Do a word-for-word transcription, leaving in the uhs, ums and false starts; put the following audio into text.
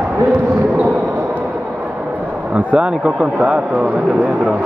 Anzani col contatto, mette dentro.